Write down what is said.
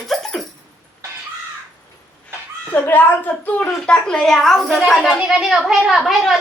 सगळं आमचं तोडून टाकलं या अवदसानं. निघा निघा निघा निघा, बाहेर व्हा, बाहेर व्हा.